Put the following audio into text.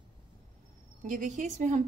ये देखिए, इसमें हम